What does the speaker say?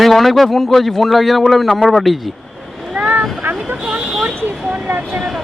আমি অনেকবার ফোন করেছি, ফোন লাগছে না বলে আমি নাম্বার পাঠিয়েছি। না, আমি তো ফোন করছি, ফোন লাগছে না।